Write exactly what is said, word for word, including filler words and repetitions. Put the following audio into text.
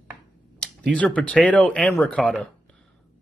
These are potato and ricotta.